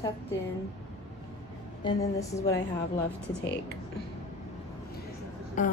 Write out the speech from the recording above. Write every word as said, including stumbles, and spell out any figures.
Tucked in, and then this is what I have left to take.